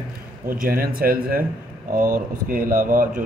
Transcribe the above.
वो genuine sales हैं और उसके अलावा जो।